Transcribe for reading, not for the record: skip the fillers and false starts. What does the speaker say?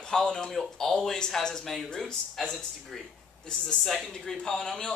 Polynomial always has as many roots as its degree. This is a second degree polynomial.